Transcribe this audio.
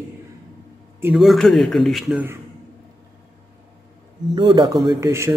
Inverter air conditioner, no documentation.